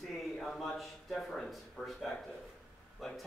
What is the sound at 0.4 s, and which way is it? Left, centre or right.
Speech, centre.